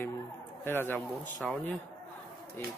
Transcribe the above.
Đây là dòng 46 nhé. Thì.